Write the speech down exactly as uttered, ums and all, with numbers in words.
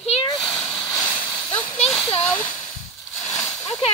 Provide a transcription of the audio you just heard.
Here? Don't think so. Okay.